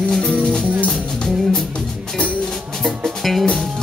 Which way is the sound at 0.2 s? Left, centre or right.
Centre.